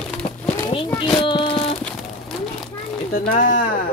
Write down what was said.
Thank you. Ito na.